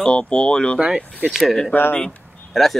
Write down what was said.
O polos. Qué chévere. Claro. Gracias.